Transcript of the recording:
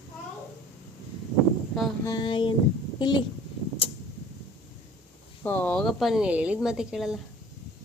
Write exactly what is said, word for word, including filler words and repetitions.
ಹಾಂ, ಹಾಯ್ ಅನ್ನ. ಇಲ್ಲಿ ಹೋಗಪ್ಪ, ನೀನು ಹೇಳಿದ ಮತ್ತೆ ಕೇಳಲ್ಲ.